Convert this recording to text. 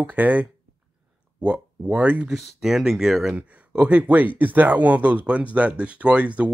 Okay? What? Why are you just standing there and... Oh, hey, wait, is that one of those buttons that destroys the